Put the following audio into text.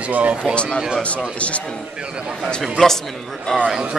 As well, boxing adverts. So it's been blossoming incredibly.